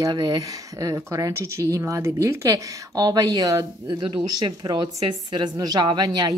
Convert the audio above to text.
Korenčići i mlade biljke. Ovaj, doduše, proces razmnožavanja.